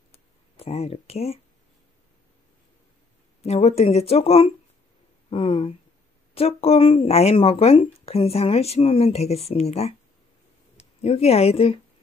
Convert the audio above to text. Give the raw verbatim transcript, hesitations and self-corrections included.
자, 이렇게. 이것도 이제 조금, 어, 조금 나이 먹은 근상을 심으면 되겠습니다. 여기 아이들.